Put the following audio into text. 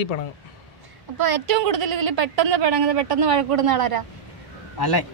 പിണങ്ങും. അപ്പൊ ഏറ്റവും കൂടുതൽ ഇതിൽ പെട്ടെന്ന് പിണങ്ങുന്നത്, പെട്ടെന്ന് വഴക്കൂടുന്ന ആളാരാ? അല്ലേ.